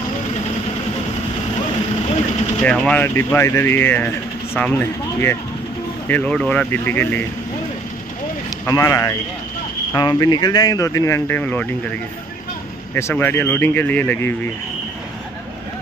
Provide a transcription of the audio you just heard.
ये हमारा डिब्बा इधर ये है सामने, ये लोड हो रहा दिल्ली के लिए हमारा है। हम अभी निकल जाएंगे 2-3 घंटे में लोडिंग करके। ये सब गाड़ियाँ लोडिंग के लिए लगी हुई है।